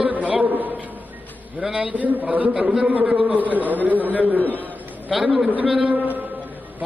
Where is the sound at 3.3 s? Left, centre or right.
Right.